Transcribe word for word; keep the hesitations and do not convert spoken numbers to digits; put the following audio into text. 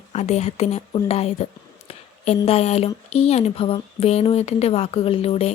അദ്ദേഹത്തിന് ഉണ്ടായത്. എന്തായാലും ഈ അനുഭവം വേണുവേട്ടന്റെ വാക്കുകളിലൂടെ.